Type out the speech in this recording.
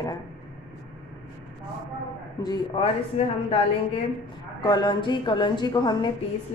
है जी। और इसमें हम डालेंगे कलौंजी। कलौंजी को हमने पीस।